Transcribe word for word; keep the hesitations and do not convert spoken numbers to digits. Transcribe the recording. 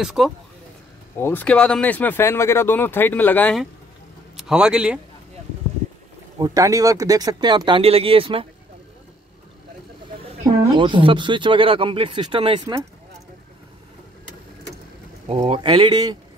इसको। और उसके बाद हमने इसमें फ़ैन वगैरह दोनों साइड में लगाए हैं हवा के लिए। और टांडी वर्क देख सकते हैं आप, टांडी लगी है इसमें। और सब स्विच वगैरह कंप्लीट सिस्टम है इसमें। और एलईडी।